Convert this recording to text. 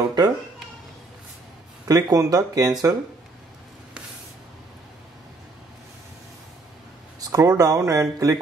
Router. Click on the cancel. Scroll down and click